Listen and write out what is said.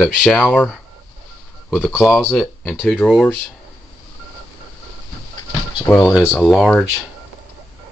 Shower with a closet and two drawers, as well as a large